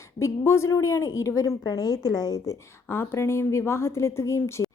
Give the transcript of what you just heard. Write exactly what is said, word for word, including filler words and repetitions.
Big ബോസിലൂടെയാണ് ഇരുവരും പ്രണയത്തിലായത്. ആ പ്രണയം വിവാഹത്തിലെത്തുകയും ചെയ്തു.